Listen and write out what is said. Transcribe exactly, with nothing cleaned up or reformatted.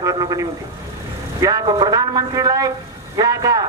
गर्नुको निम्ति यहाँको प्रधानमन्त्रीलाई, यहाँका।